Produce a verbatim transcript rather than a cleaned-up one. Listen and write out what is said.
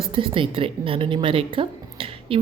ನಮಸ್ತೆ ಸ್ನೇಹಿತರೆ, ನಾನು ನಿಮ್ಮ ರೇಖಾ.